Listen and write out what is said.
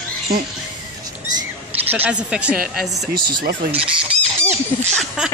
But as affectionate as... Yes, she's lovely.